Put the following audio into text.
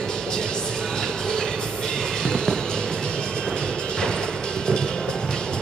Just how good it feels.